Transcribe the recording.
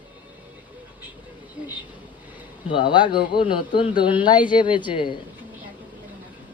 বাবা, গপু নতুন দোলনায় চেপেছে।